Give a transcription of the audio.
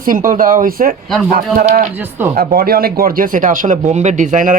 Simple দেওয়া হয়েছে। কারণ body অনেক আপনারা gorgeous তো। বডি অনেক গর্জিয়াস। এটা আসলে বোম্বে ডিজাইনার।